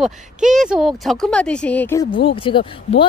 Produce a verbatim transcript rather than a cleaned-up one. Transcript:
계속 적금하듯이 계속 뭐 지금 뭐.